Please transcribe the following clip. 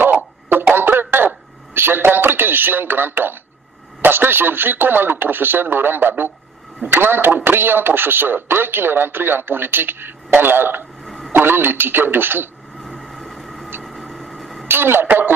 Non, au contraire, j'ai compris que je suis un grand homme. Parce que j'ai vu comment le professeur Laurent Bado, grand, brillant professeur, dès qu'il est rentré en politique, on l'a collé l'étiquette de fou. Qui n'a pas